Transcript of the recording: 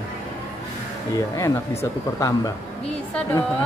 Iya, enak bisa tukar tambah. Bisa dong.